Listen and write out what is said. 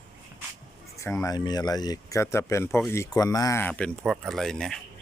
ข้างในมีอะไรอีกก็จะเป็นพวกอีกัวน่าเป็นพวกอะไรเนี่ย